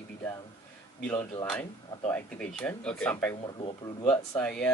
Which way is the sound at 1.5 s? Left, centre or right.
Centre.